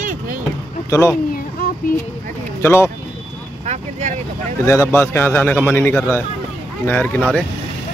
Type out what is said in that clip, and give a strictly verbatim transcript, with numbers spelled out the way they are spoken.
चलो चलो, ज़्यादा अब्बास के यहाँ से आने का मन ही नहीं कर रहा है नहर किनारे।